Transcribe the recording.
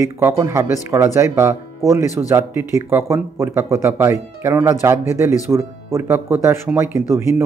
ঠিক কখন হারভেস্ট করা যায় বা কোন লিচু জাতটি ঠিক কখন পরিপক্কতা পায়, কেননা জাতভেদে লিচুর পরিপক্কতার সময় কিন্তু ভিন্ন।